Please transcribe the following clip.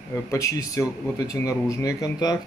Почистил вот эти наружные контакты.